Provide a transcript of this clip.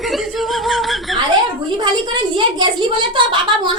আরে ভুলি ভালি করে নিয়ে গেছলি বলে তো বাবা।